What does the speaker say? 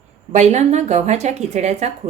बैलांना गव्हाच्या खिचड्याचा.